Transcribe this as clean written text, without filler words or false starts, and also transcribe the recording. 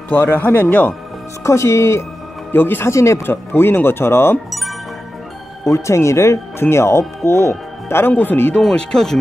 부화를 하면요, 수컷이 여기 사진에 보이는 것처럼 올챙이를 등에 업고 다른 곳으로 이동을 시켜줍니다.